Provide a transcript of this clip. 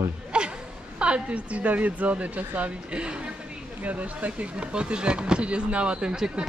Ale ty jesteś nawiedzony czasami. Gadasz takie głupoty, że jakbym cię nie znała, to bym cię kupiła.